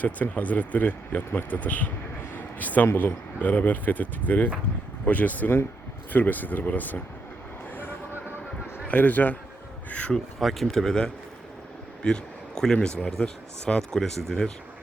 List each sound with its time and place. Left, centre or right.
0.0 s speech: left
2.3 s a sound: left
3.0 s speech: left
8.9 s speech: left
10.4 s speech: centre